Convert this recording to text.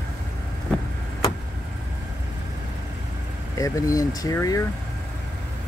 Ebony interior.